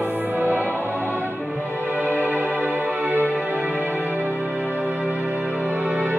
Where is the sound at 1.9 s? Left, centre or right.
Right.